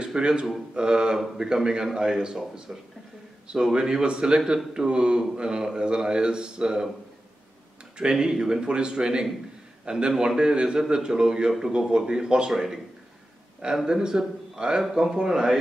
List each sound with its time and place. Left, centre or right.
0.0 s a man's voice: right
8.0 s a man's voice: right
13.8 s a man's voice: centre